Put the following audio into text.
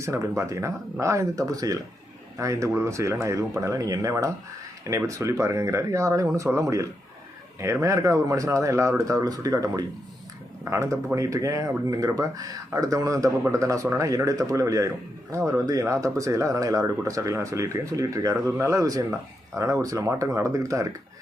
Reason அப்படின்னு பார்த்தீங்கன்னா, நான் எந்த தப்பு செய்யலை, நான் எந்த ஊழலும் செய்யலை, நான் எதுவும் பண்ணலை, நீங்கள் என்ன வேணால் என்னை பற்றி சொல்லி பாருங்கிறாரு. யாராலையும் ஒன்றும் சொல்ல முடியலை. நேர்மையாக இருக்கிற ஒரு மனுஷனால தான் எல்லாருடைய தவறுகளையும் சுட்டி காட்ட முடியும். நானும் தப்பு பண்ணிகிட்டு இருக்கேன் அப்படிங்கிறப்ப அடுத்தவனும் தப்பு பண்ணுறதை நான் சொன்னேன்னா என்னுடைய தப்புகளை வெளியாயிரும். ஆனால் அவர் வந்து நான் தப்பு செய்யலை, அதனால் எல்லாருடைய குற்றச்சாட்டுகளை நான் சொல்லிட்டு இருக்கேன்னு சொல்லிட்டு இருக்காரு. அது ஒரு நல்ல விஷயம் தான். அதனால் ஒரு சில மாற்றங்கள் நடந்துக்கிட்டு தான் இருக்குது.